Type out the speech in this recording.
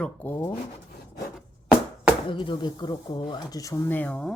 매끄럽고 여기도 매끄럽고 아주 좋네요.